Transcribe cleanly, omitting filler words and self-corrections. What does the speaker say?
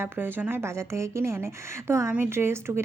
প্রয়োজন হয় বাজার থেকে কিনে আনে। তো আমি ড্রেস টুকি।